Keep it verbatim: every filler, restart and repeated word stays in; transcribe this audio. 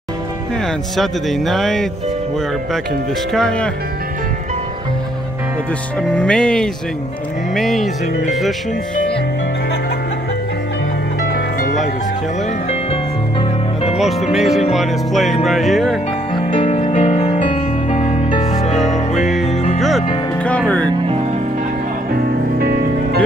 And Saturday night, we are back in Vizcaya with this amazing, amazing musicians. Yeah. The light is killing. And the most amazing one is playing right here. So we, we're good, we're covered.